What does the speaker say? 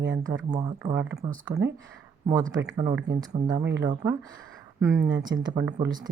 మునిగేంతవరకు water పోసుకొని మూత పెట్టుకొని ఉడికించుకుందాము. ఈ లోపు చింతపండు పులుసు.